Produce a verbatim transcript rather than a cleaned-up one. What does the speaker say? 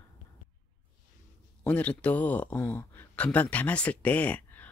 오늘은 또 어, 금방 담았을 때.